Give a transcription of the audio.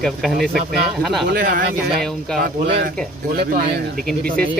कह नहीं सकते हैं, है ना? बोले आएंगे, मैं उनका बोले, ठीक है, बोले तो आएंगे, लेकिन विशेष।